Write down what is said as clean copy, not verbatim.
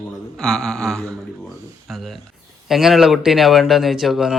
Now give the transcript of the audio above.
ആ ആ ആ വേണ്ടി പോണത്. അതെ. എങ്ങനെയുള്ള കുട്ടീനെയാ വേണ്ടതെന്ന് ചോദിച്ചു നോക്കാൻ.